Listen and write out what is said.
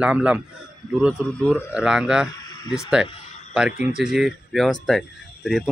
लांब लांब दूरच दूर रांगा दिसत आहे. पार्किंगची जी व्यवस्था आहे, तर हे.